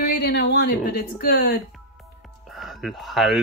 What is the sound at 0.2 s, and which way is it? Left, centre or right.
Speech, left.